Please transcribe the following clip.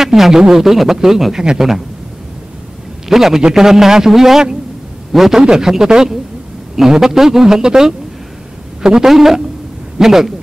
Khác nhau giữa vô tướng là bất tướng là khác nhau chỗ nào? Tức là mình dịch cho hôm nay sư quý bác, vô tướng là không có tướng, mà bất tướng cũng không có tướng, không có tướng đó. Nhưng mà.